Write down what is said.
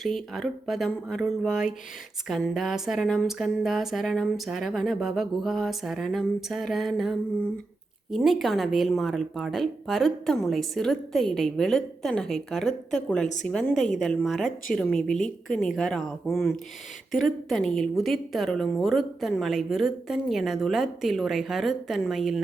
அருட்பதம் அருள்வாய். ஸ்கந்தா சரணம் ஸ்கந்தா சரணம் சரவண பவ குஹா சரணம் சரணம். இன்னைக்கான வேல்மாறல் பாடல். பருத்த முளை சிறுத்த இடை வெளுத்த நகை கருத்த குழல் சிவந்த இதழ் மரச்சிறுமி விழிக்கு நிகராகும். திருத்தணியில் உதித்தருளும் ஒருத்தன் மலை விருத்தன் எனதுளத்தில் உரை கருத்தன் மயில்.